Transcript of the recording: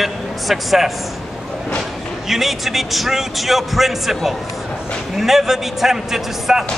Success. You need to be true to your principles. Never be tempted to